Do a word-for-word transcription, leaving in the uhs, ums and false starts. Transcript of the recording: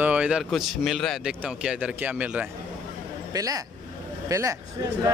तो इधर कुछ मिल रहा है, देखता हूँ क्या इधर क्या मिल रहा है। पहले पहले।